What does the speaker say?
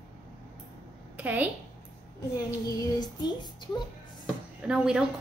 Okay. Then you use these to mix. No, we don't.